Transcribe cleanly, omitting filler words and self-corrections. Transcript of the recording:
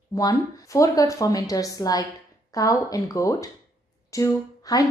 1. Foregut fermenters like cow and goat. 2.